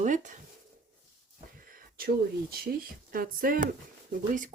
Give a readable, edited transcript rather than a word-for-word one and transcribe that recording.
Чоловічий, це близько.